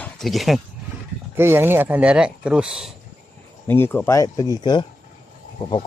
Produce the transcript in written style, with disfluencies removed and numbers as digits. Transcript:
Tu je. Okey, yang ni akan direct terus mengikut pipe pergi ke pokok-pokok.